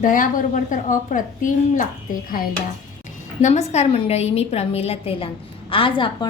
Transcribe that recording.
दह्याबरोबर तर अप्रतिम लागते खायला. नमस्कार मंडळी, मी प्रमिला तेलंग. आज आपण